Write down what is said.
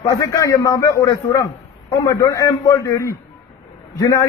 Parce que quand je m'en vais au restaurant, on me donne un bol de riz. Je n'arrive